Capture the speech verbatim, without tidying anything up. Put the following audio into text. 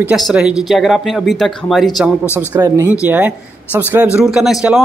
Request रहेगी कि अगर आपने अभी तक हमारी चैनल को सब्सक्राइब नहीं किया है, सब्सक्राइब ज़रूर करना। इसके अलावा।